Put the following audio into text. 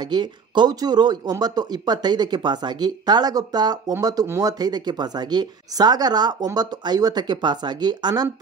ಕೌಚೂರು 9:25ಕ್ಕೆ ಪಾಸಾಗಿ, ತಾಳಗುಪ್ತ 9:35ಕ್ಕೆ ಪಾಸಾಗಿ, ಸಾಗರ 9:50ಕ್ಕೆ ಪಾಸಾಗಿ, ಅನಂತ್.